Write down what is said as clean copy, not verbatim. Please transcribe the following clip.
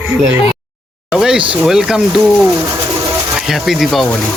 Guys, welcome to happy Deepavali.